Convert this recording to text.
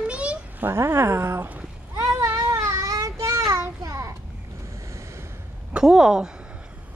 Wow. Cool.